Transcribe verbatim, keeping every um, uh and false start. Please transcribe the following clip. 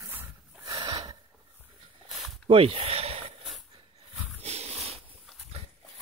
Oi.